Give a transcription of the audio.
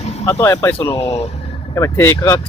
あとはやっぱり低価格。